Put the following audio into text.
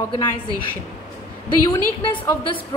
Organization. The uniqueness of this